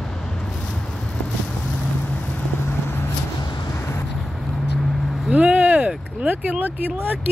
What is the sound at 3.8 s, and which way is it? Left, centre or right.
Vehicle, left.